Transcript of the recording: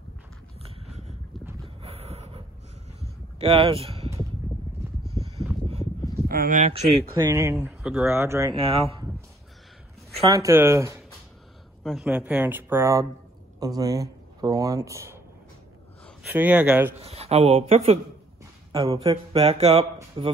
Guys, I'm actually cleaning the garage right now. Trying to make my parents proud of me for once. So yeah, guys, I will pick back up the